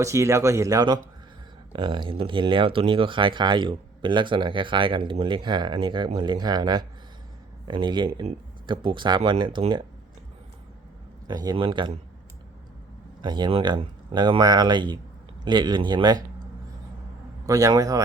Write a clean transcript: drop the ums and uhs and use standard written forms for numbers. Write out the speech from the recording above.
ชี้แล้วก็เห็นแล้วเนาะ เห็นแล้วตัวนี้ก็คล้ายๆอยู่เป็นลักษณะคล้ายๆกันเหมือนเลข5อันนี้ก็เหมือนเลข5นะ อันนี้เรียกกระปุก3วันเนี่ยตรงเนี้ย เห็นเหมือนกัน เห็นเหมือนกัน แล้วก็มาอะไรอีกเลขอื่นเห็นไหม ก็ยังไม่เท่าไหร่